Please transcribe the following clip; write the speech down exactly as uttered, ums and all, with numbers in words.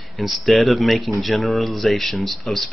Instead of making generalizations of